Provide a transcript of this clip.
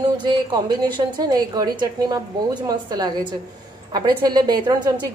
જે કોમ્બિનેશન છે ને એ ગળી ચટણીમાં બહુ જ મસ્ત લાગે છે. આપણે છેલ્લે 2-3 ચમચી.